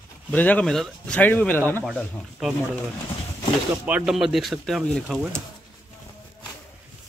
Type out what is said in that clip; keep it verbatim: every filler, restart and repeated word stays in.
Brezza का mirror, side में mirror है ना, मॉडल, हाँ टॉप मॉडल का। इसका पार्ट नंबर देख सकते हैं आप, ये लिखा हुआ है।